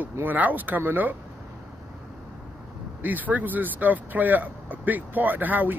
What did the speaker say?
When I was coming up, these frequencies and stuff play a big part to how we